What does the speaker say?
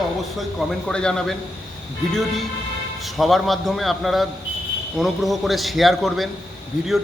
অবশ্যই কমেন্ট করে জানাবেন। ভিডিওটি সবার মাধ্যমে আপনারা অনুগ্রহ করে শেয়ার করবেন। ভিডিওটি।